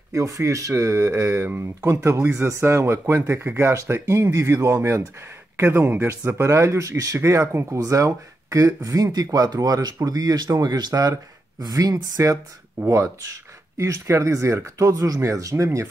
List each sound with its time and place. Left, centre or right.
0.1 s speech: right
11.7 s speech: right
12.8 s speech: right